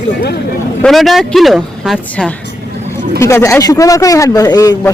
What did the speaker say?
15 টাকা কিলো। আচ্ছা ঠিক আছে। আর শুক্রবার করে হাট।